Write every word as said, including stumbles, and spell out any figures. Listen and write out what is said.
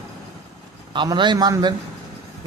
আপনারাই মানবেন।